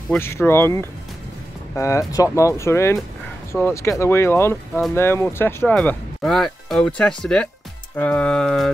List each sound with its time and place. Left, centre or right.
0.1 s speech: centre